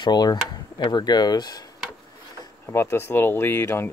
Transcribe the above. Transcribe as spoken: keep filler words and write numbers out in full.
Controller ever goes. I bought this little lead on